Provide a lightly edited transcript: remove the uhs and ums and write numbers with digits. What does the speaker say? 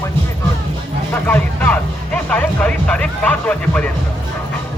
25 रोजी सकाळी 7 ते सायंकाळी 5:30 वाजेपर्यंत.